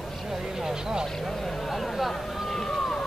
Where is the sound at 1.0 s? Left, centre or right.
Centre.